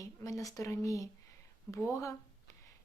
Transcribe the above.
Ми на стороні Бога.